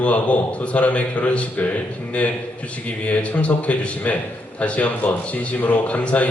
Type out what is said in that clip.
불구하고 두 사람의 결혼식을 빛내 주시기 위해 참석해 주심에 다시 한번 진심으로 감사.